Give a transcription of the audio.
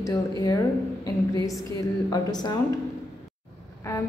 Fetal ear in grayscale ultrasound. And